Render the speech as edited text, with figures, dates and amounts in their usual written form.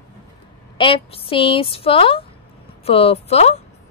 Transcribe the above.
F stands for F for.